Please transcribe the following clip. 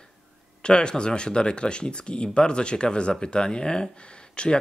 Cześć, nazywam się Darek Kraśnicki i bardzo ciekawe zapytanie, czy jak